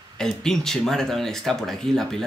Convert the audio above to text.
El pinche Mara también está por aquí, la Pilar.